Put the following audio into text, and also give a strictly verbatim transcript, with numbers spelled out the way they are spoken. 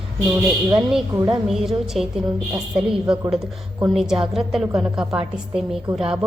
నూనె ఇవన్నీ కూడా మీరు చేతి నుండి అస్సలు ఇవ్వకూడదు. కొన్ని జాగ్రత్తలు కనుక పాటిస్తే మీకు రాబో.